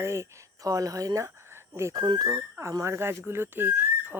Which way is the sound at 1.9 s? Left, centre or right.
Right.